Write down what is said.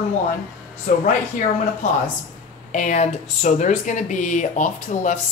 One. So right here, I'm going to pause. And so there's going to be off to the left.